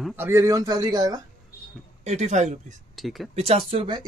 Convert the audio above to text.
अब ये rayon fabric आएगा 85 रुपीज। ठीक है, 85 रुपए।